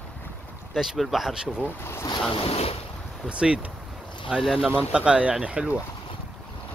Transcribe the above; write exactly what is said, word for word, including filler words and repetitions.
دش بالبحر، شوفوا سبحان الله وصيد. هاي لأن منطقة يعني حلوة.